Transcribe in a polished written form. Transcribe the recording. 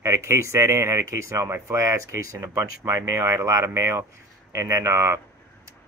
Had to case that in, had to case in all my flats, case in a bunch of my mail. I had a lot of mail. And then